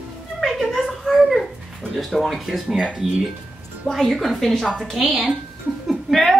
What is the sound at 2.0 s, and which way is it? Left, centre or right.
A woman's voice, centre.